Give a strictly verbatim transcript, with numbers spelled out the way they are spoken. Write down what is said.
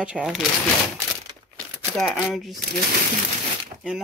Watch out here, y'all. We got oranges just to keep in.